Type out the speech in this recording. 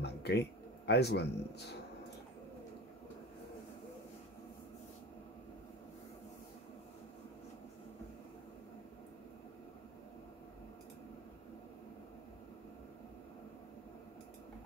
Monkey Island.